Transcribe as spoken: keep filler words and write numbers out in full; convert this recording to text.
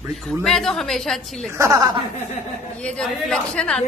बड़ी कूल। मैं तो हमेशा अच्छी लगती हूँ। ये जो रिफ्लेक्शन।